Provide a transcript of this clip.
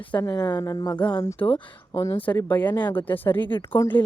ನನ್ನ ಮಗ ಅಂತೂ ಒಂದೊಂದು ಸರಿ ಭಯನೇ ಆಗುತ್ತೆ, ಸರಿಗೆ ಇಟ್ಕೊಳ್ಲಿಲ್ಲ.